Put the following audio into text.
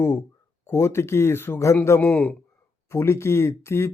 కోతికి సుగంధము, పులికి తీపి.